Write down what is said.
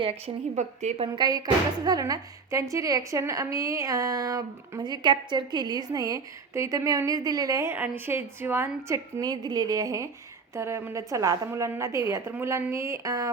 Reaction ही बघते, पण काही काय कसं झालं ना, त्यांची रिॲक्शन आम्ही म्हणजे कॅप्चर केलीच नाही आहे. तर इथं मेयोनीज दिलेली आहे आणि शेजवान चटणी दिलेली आहे. तर म्हणलं चला आता मुलांना देऊया. तर मुलांनी.